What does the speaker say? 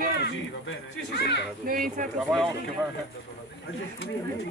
Sì, va bene. Sì. Devo iniziare. Ma poi occhio,.